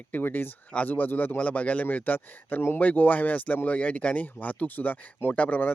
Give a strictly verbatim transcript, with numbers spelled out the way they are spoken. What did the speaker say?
Activities आजूबाजूला तुम्हाला बघायला मिळतात. तर मुंबई गोवा हायवे असल्यामुळं या ठिकाणी वाहतूकसुद्धा मोठ्या प्रमाणात.